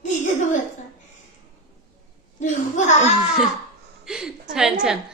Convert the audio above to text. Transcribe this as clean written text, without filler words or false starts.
बसा. छान छान.